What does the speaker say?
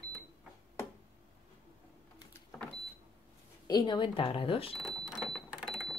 Y 90 grados.